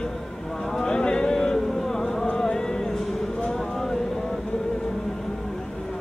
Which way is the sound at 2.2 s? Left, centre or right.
Centre.